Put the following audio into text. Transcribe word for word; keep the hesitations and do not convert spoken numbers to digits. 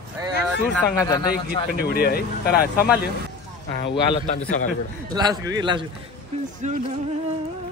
सुरसँग झन्डै गीत पनि उड्यो है, तर सम्हाल्यो। ऊ आलत तान्दै सघारबाट। लास्टको कि लास्टको।